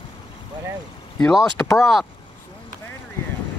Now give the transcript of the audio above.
What happened? You lost the prop. Swung the battery out.